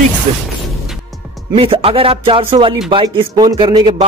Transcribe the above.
6 myth, अगर आप 400 वाली बाइक स्पॉन करने के बाद।